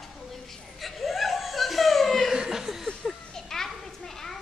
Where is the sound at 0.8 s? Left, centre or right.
Centre.